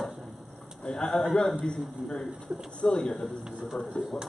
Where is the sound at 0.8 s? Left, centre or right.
Centre.